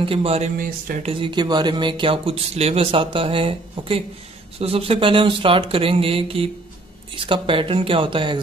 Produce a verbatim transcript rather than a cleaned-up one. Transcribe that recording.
के बारे में, स्ट्रेटजी के बारे में, क्या कुछ सिलेबस आता है। ओके, सो सबसे पहले हम स्टार्ट करेंगे कि इसका पैटर्न क्या होता है।